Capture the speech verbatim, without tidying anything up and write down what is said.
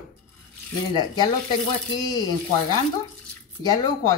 Miren, ya lo tengo aquí enjuagando. Ya lo enjuagué.